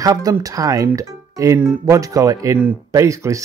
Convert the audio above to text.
Have them timed in, what do you call it, in basically